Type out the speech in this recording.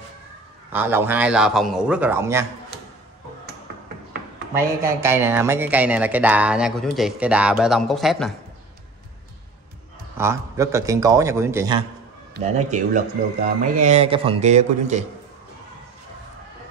Lầu 2 là phòng ngủ rất là rộng nha. Mấy cái cây này là cây đà nha cô chú anh chị, cây đà bê tông cốt thép nè. Đó, rất là kiên cố nha cô chú anh chị ha, để nó chịu lực được mấy cái phần kia cô chú anh chị.